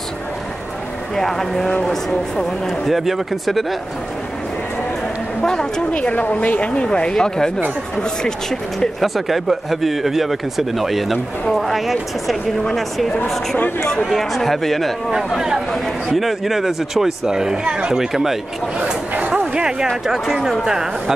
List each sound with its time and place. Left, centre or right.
1.1 s speech: centre
5.4 s speech: centre
5.9 s speech: left; by 8.8 s centre
9.0 s speech: centre
13.7 s speech: centre
14.0 s speech: centre
15.3 s speech: centre
19.1 s a sound: right
19.5 s speech: centre